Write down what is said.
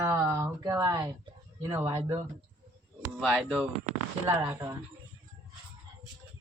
શું કહેવાય એનો વાયદો? વાયદો. કેટલા રાખવા?